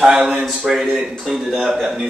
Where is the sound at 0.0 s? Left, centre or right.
Centre.